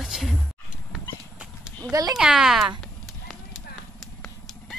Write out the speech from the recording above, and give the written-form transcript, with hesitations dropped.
Ang galing ah.